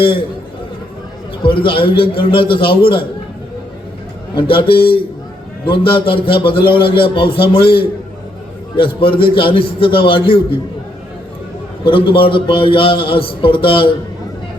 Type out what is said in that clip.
स्पर्धेचं आयोजन करणं तसं अवघड आहे आणि त्यातही दोनदा तारखा बदलाव्या लागल्या. पावसामुळे या स्पर्धेची अनिश्चितता वाढली होती, परंतु मला वाटतं या आज स्पर्धा.